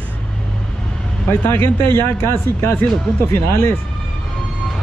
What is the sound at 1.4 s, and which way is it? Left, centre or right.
Speech, left.